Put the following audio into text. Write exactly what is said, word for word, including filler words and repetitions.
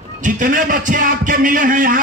जितने बच्चे आपके मिले हैं यहाँ।